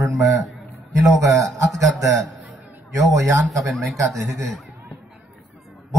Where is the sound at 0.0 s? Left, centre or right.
Right.